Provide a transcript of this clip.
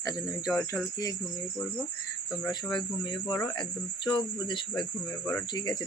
তার জন্য আমি জল টল খেয়ে ঘুমিয়ে পড়বো। তোমরা সবাই ঘুমিয়ে পড়ো, একদম চোখ বুজে সবাই ঘুমিয়ে পড়ো, ঠিক আছে?